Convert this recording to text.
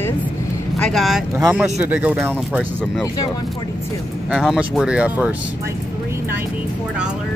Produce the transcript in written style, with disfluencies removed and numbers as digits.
I got. How much did they go down on prices of milk? These are $1.42. And how much were they at first? Like $3.90, $4.